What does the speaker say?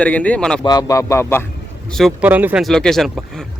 జరిగింది. మన బా బా బా బా సూపర్ ఉంది ఫ్రెండ్స్ లొకేషన్.